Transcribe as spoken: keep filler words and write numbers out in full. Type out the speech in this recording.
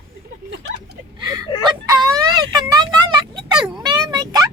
คุณเอ้ยกันน่าน่ารักคิดถึงแม่ไหมคะ